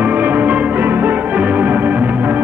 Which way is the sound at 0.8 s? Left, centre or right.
Right.